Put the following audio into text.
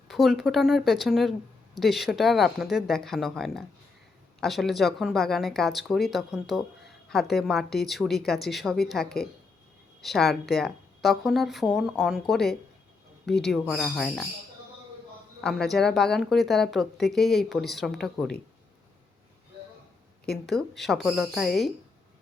ফুল ফোটানোর পেছনের দৃশ্যটা আর আপনাদের দেখানো হয় না। আসলে যখন বাগানে কাজ করি তখন তো হাতে মাটি, ছুরি, কাঁচি সবই থাকে, সার দেয়া, তখন আর ফোন অন করে ভিডিও করা হয় না। আমরা যারা বাগান করি তারা প্রত্যেকেই এই পরিশ্রমটা করি, কিন্তু সফলতা এই।